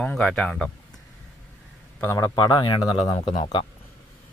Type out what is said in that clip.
കാറ്റാണ് കേട്ടോ. അപ്പോൾ നമ്മുടെ പടം എങ്ങനെയുണ്ടെന്നുള്ളത് നമുക്ക് നോക്കാം.